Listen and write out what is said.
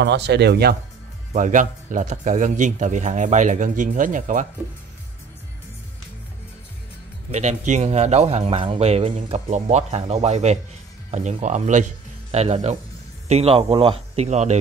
Nó sẽ đều nhau và gân là tất cả gân zin, tại vì hàng eBay là gân zin hết nha các bác. Bên em chuyên đấu hàng mạng về với những cặp loa bot, hàng đấu bay về và những con âm ly. Đây là tiếng loa của loa, tiếng loa đều.